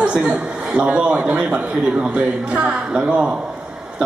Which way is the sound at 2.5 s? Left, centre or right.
Right.